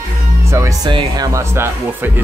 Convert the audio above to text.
So we're seeing how much that woofer is.